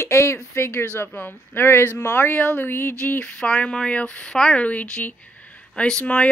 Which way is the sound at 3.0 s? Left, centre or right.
Left.